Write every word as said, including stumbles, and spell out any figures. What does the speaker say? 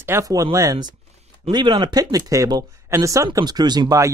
f one lens and leave it on a picnic table, and the sun comes cruising by.